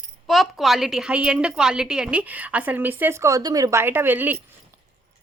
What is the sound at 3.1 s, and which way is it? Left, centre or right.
Speech, right.